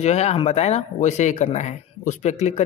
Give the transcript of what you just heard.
जो है हम बताए ना वैसे ही करना है, उस पर क्लिक।